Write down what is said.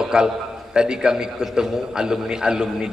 Lokal. Tadi kami ketemu alumni-alumni.